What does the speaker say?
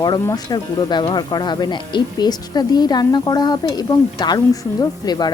গরম মশলার গুঁড়ো ব্যবহার করা হবে না, এই পেস্টটা দিয়েই রান্না করা হবে এবং দারুণ সুন্দর ফ্লেভার।